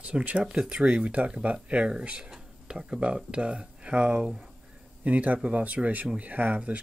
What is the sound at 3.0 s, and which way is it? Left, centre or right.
Speech, right.